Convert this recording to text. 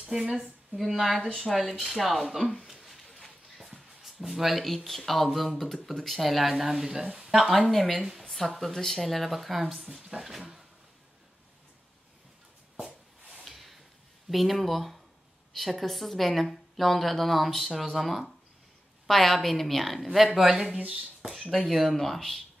Geçtiğimiz günlerde şöyle bir şey aldım. Böyle ilk aldığım bıdık bıdık şeylerden biri. Ya annemin sakladığı şeylere bakar mısınız? Bir dakika. Benim bu. Şakasız benim. Londra'dan almışlar o zaman. Bayağı benim yani. Ve böyle bir şurada yığın var.